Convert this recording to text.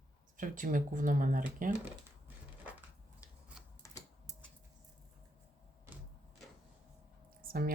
Sprawdzimy główną energię.